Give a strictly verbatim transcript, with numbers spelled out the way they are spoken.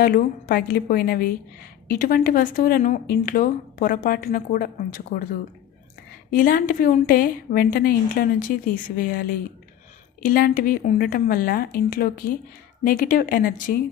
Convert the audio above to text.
పగిలిపోయినవి ఇటువంటి వస్తువులను ఇంట్లో పొరపాటున కూడా ఉంచకూడదు. ఇలాంటివి ఉంటే వెంటనే ఇంట్లో నుంచి తీసివేయాలి. ఇలాంటివి ఉండటం వల్ల ఇంట్లోకి నెగిటివ్ ఎనర్జీ.